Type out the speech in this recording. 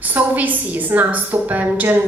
Souvisí s nástupem.